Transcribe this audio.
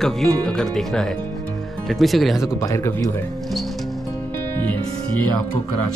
का व्यू अगर देखना है, let me सी अगर यहाँ से कोई बाहर का व्यू है। यस, ये आपको कराची।